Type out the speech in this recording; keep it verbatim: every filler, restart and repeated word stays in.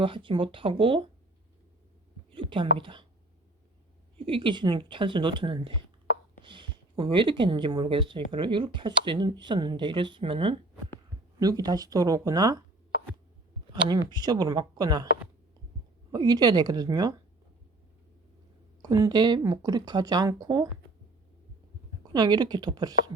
하지 못하고 이렇게 합니다. 이거 이길 수 있는 찬스 놓쳤는데 왜 이렇게 했는지 모르겠어요. 이거를 이렇게 할 수도 있, 있었는데 이랬으면은 룩이 다시 돌아오거나 아니면 비숍으로 막거나 뭐 이래야 되거든요. 근데 뭐 그렇게 하지 않고 그냥 이렇게 덮어줬습니다.